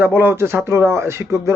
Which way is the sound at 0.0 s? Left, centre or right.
Right.